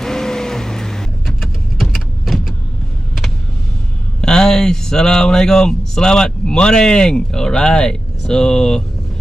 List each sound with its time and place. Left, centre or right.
0.0 s vehicle: centre
1.2 s vehicle: centre
4.2 s speech: centre